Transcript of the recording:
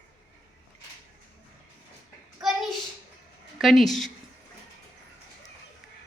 Kanish. Kanish.